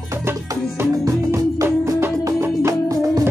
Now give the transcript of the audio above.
Krishna Krishna, Hare Hare.